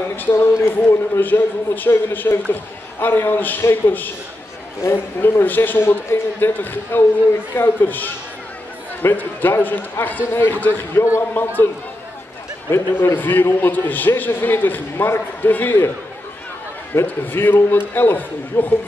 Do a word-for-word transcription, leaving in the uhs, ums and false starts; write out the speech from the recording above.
En ik stel u nu voor nummer zevenhonderdzevenenzeventig Arjan Schepers en nummer zeshonderdeenendertig Elroy Kuipers. Met duizend achtennegentig Johan Manten. Met nummer vierhonderdzesenveertig Mark de Veer. Met vierhonderdelf Jochem.